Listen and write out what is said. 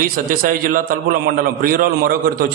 శ్రీ సత్యసాయి జిల్లా తలుపుల మండలం ప్రియురాలు మరొకరితో.